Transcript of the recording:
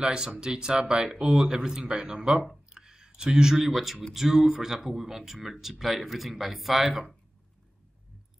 Some data by everything by a number. So usually what you would do, for example, we want to multiply everything by 5.